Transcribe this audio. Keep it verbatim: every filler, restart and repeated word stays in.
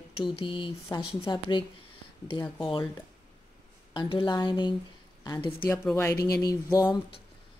To the fashion fabric, they are called underlining, and if they are providing any warmth.